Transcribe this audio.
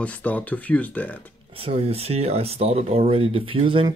Start to fuse that. So you see I started already defusing.